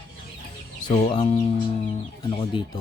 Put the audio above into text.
So ang ano ko dito,